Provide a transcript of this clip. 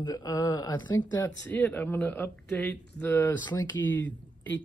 I think that's it. I'm going to update the Slinky